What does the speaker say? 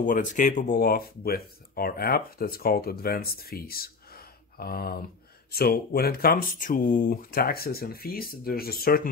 What it's capable of with our app that's called AdvancedFees. So when it comes to taxes and fees, there's a certain